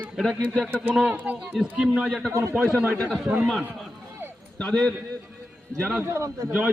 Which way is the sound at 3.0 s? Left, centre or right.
Centre.